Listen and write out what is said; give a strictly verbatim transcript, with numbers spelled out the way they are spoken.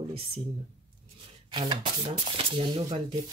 Colocynth. Alors là, il y a Noval.